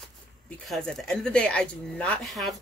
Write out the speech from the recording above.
Because at the end of the day, I do not have